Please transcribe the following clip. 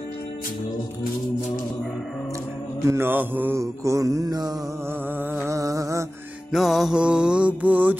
নহ কন্যা নহ।